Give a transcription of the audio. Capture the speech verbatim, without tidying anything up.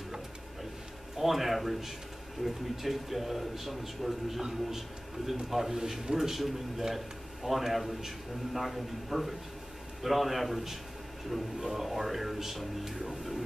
Zero, right? On average, but if we take uh, the sum of the squared residuals within the population, we're assuming that on average, we're not gonna be perfect, but on average, sort of uh, our errors sum to zero, that we